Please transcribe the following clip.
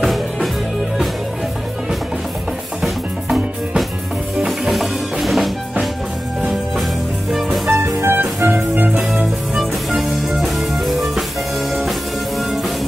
(no speech)